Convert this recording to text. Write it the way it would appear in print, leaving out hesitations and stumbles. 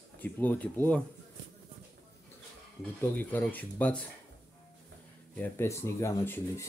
Тепло, тепло. В итоге, короче, бац. И опять снега начались.